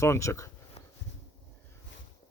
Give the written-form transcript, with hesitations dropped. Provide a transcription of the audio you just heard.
Сончик.